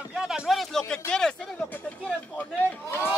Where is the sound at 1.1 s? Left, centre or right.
Centre.